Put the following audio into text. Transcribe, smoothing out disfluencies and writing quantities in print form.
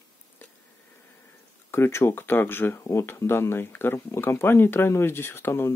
Крючок также от данной компании тройной здесь установлен.